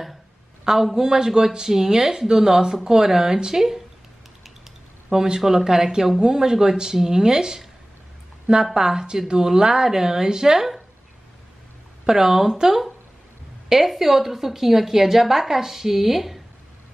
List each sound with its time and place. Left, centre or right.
0.9 s a woman's voice: right
5.1 s speech: right
8.7 s speech: centre
12.1 s a woman's voice: centre